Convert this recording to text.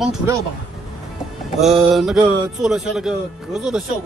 装涂料吧，那个做了下那个隔热的效果。